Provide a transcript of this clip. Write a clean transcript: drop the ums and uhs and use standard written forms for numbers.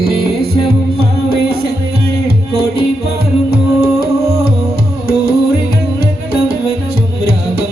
ദേശവും ആവേശങ്ങൾ കൊടി പാറുന്നു, നൂറുകൾ നൃത്തം വെച്ചും രാഗം.